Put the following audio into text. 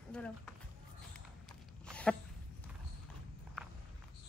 ধরো।